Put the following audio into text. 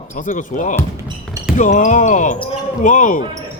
자세가 좋아. 야, 와우.